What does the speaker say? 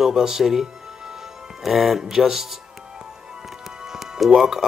Snowbelle City and just walk